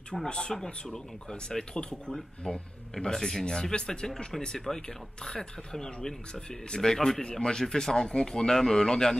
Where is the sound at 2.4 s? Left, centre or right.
Centre.